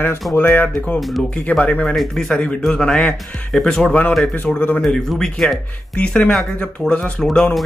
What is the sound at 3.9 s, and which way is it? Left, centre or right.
Speech, left.